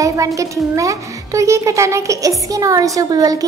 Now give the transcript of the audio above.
One के theme में है। तो ये कटाना की स्किन और जो ग्लूअल की।